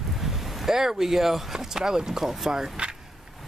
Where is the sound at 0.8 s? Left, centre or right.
Centre.